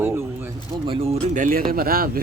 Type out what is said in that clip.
ไม่รู้ไงผมไม่รู้ถึงได้เรียกให้มาถาม